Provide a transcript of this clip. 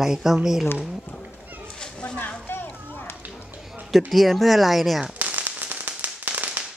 อะไรก็ไม่รู้ จุดเทียนเพื่ออะไรเนี่ย?